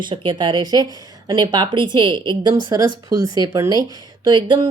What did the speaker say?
શક્યતા રહેશે અને પાપડી છે એકદમ સરસ ફૂલશે પણ નહીં. તો એકદમ.